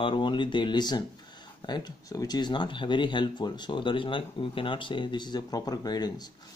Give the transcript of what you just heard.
Or only they listen, right? So which is not very helpful. So that is like we cannot say this is a proper guidance.